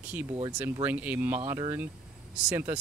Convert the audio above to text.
Keyboards and bring a modern synthesizer.